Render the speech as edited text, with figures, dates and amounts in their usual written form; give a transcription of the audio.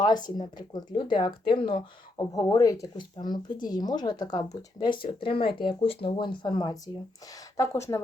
Класі, наприклад, люди активно обговорюють якусь певну подію. Може така бути, десь отримаєте якусь нову інформацію. Також на